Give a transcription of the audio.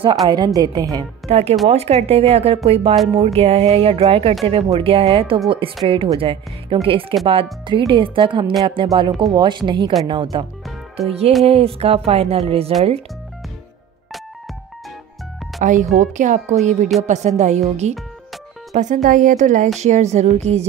सा आयरन देते हैं ताकि वॉश करते हुए अगर कोई बाल मुड़ गया है या ड्राई करते हुए मुड़ गया है तो वो स्ट्रेट हो जाए, क्योंकि इसके बाद 3 डेज़ तक हमने अपने बालों को वॉश नहीं करना होता। तो ये है इसका final result. I hope कि आपको ये वीडियो पसंद आई होगी। पसंद आई है तो लाइक शेयर ज़रूर कीजिए।